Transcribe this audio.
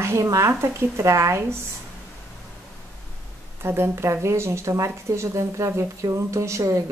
Arremata aqui atrás. Tá dando pra ver, gente? Tomara que esteja dando pra ver, porque eu não tô enxergando.